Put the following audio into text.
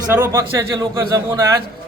सर्व पक्षाचे लोक जमून आज.